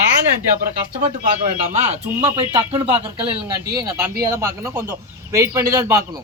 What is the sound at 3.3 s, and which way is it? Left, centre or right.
A man's voice, centre.